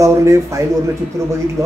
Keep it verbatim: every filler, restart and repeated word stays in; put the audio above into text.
वरले फाईलवरलं चित्र बघितलं.